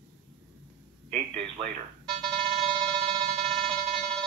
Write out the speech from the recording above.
8 days later.